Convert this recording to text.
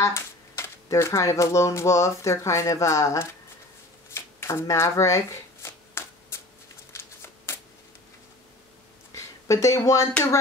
They're kind of a lone wolf. They're kind of a maverick. But they want the